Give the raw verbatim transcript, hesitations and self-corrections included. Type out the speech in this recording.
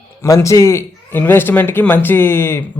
మంచి ఇన్వెస్ట్మెంట్కి మంచి.